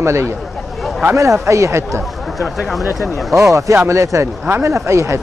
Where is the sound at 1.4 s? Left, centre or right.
Right.